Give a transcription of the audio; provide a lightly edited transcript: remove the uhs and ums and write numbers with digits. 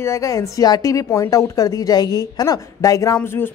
जाएगा, एनसीईआरटी भी point out कर दी जाएगी, है ना, डायग्राम्स भी।